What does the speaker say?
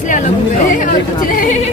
अलग हो गए और कुछ नहीं।